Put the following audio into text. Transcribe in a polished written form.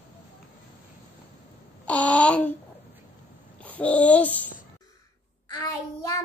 And fish. Ayam.